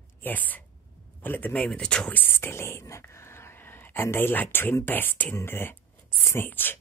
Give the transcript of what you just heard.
Yes. Well, at the moment, the Tories are still in. And they like to invest in the snitch.